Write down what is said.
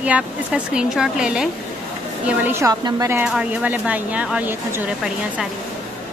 ये आप इसका स्क्रीनशॉट ले लें। ये वाली शॉप नंबर है और ये वाले भाई हैं और ये खजूरें पड़ी हैं सारी।